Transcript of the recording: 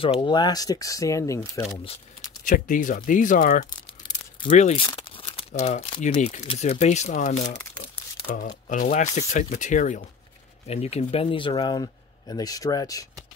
Are elastic sanding films. Check these out. These are really unique. They're based on an elastic type material, and you can bend these around and they stretch.